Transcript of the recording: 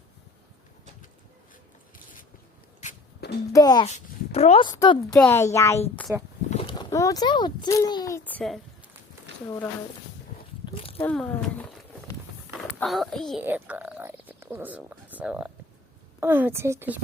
Де? Просто де яйця? Ну, оце от це не яйце. Це ураган. Тут немає. А, є яка пластмасова. О, це якийсь.